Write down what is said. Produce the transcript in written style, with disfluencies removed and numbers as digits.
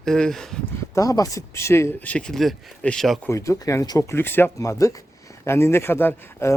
Daha basit bir şekilde eşya koyduk. Yani çok lüks yapmadık. Yani ne kadar